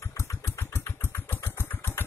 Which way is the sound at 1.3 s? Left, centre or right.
Left.